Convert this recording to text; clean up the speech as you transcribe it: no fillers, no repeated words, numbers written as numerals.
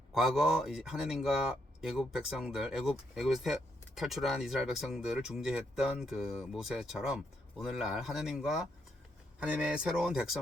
과거 하나님과 애굽 백성들, 애굽에서 탈출한 이스라엘 백성들을 중재했던 그 모세처럼 오늘날 하나님과 하나님의 새로운 백성.